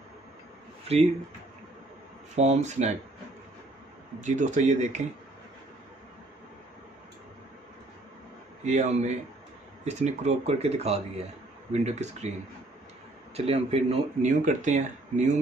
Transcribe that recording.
Free form snap. जी दोस्तों ये देखें, ये हमें इसने क्रॉप करके दिखा दिया है विंडो की स्क्रीन। चलिए हम फिर न्यू करते हैं। न्यू।